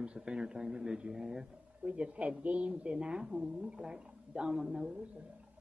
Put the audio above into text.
Of entertainment did you have? We just had games in our homes, like dominoes or